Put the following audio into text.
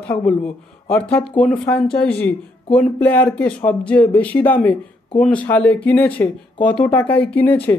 কথা বলবো, অর্থাৎ কোন ফ্র্যাঞ্চাইজি কোন প্লেয়ারকে সবচেয়ে বেশি দামে কোন সালে কিনেছে, কত টাকায় কিনেছে।